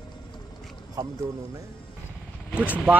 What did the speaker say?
हम दोनों ने कुछ बात।